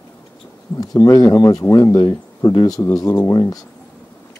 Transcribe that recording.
It's amazing how much wind they produce with those little wings.